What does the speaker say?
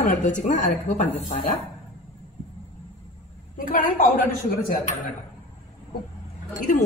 നമ്മൾ എടുത്ത് വെച്ചിരിക്കുന്ന അരക്കപ്പ് പഞ്ചസാര. നിങ്ങൾക്ക് വേണമെങ്കിൽ പൗഡർഡ് ഷുഗർ ചേർക്കണം കേട്ടോ. ഇത്.